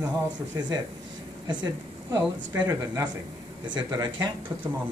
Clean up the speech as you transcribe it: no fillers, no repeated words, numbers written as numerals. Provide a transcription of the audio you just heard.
The hall for phys ed. I said, well, it's better than nothing. I said, but I can't put them on.